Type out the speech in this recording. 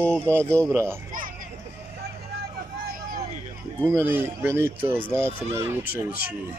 Oba dobra. Gumeni Benito, Zlatan Jajučević.